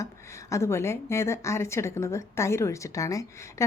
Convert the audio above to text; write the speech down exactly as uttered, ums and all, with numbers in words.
അതുപോലെ ഞാൻ ഇത് അരച്ചെടുക്കുന്നത് തൈര് ഒഴിച്ചിട്ടാണ്.